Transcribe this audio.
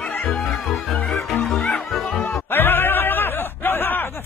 哎，让开，让开，让开，让开！